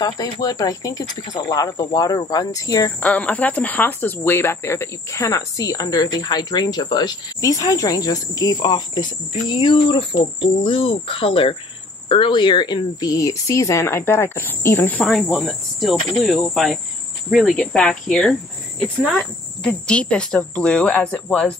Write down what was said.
Thought they would, but I think it's because a lot of the water runs here. I've got some hostas way back there that you cannot see under the hydrangea bush. These hydrangeas gave off this beautiful blue color earlier in the season. I bet I could even find one that's still blue if I really get back here. It's not the deepest of blue as it was.